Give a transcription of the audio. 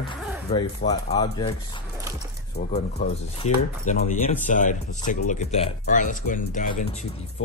Very flat objects. So we'll go ahead and close this here. Then on the inside, let's take a look at that. All right, let's go ahead and dive into the full